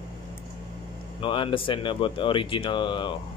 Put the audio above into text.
No understand about original.